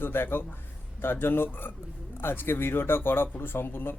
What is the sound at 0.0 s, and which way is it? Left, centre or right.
Speech, left.